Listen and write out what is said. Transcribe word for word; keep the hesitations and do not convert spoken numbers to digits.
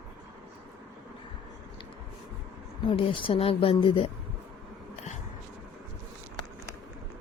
ನೋಡಿ, ಎಷ್ಟು ಚೆನ್ನಾಗಿ ಬಂದಿದೆ.